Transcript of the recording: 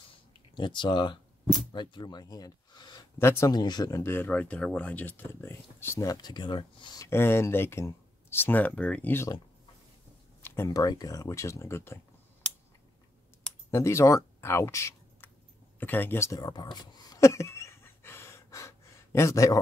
It's right through my hand. That's something you shouldn't have did right there, what I just did. They snap together, and they can snap very easily and break, which isn't a good thing. Now, these aren't ouch. Okay, yes, they are powerful. Yes, they are.